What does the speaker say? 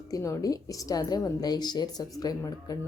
ನೋಡಿ. ಇಷ್ಟ ಆದರೆ ಒಂದು like, share, subscribe ಮಾಡ್ಕೊಂಡು.